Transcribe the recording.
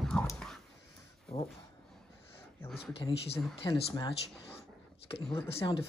Oh, Ellie's pretending she's in a tennis match. It's getting a little sound effect.